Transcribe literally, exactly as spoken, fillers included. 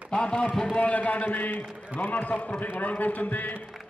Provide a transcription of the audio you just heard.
Tata Football Academy runners up trophy ଗ୍ରହଣ କରୁଛନ୍ତି।